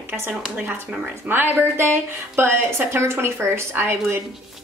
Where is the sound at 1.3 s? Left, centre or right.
Right.